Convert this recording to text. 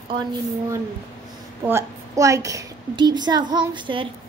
Onion 1. But like Deep South Homestead.